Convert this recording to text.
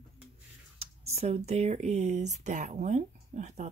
So there is that one. I thought